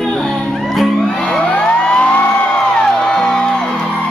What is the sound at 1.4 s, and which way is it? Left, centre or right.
Music, centre.